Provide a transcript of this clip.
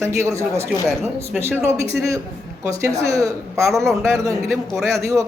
സംഖ്യയെക്കുറിച്ചൊരു question ഉണ്ടായിരുന്നു. Special ടോപ്പിക്സിൽ questions പാടുള്ള ഉണ്ടായിരുന്നെങ്കിലും കുറേ അധികം.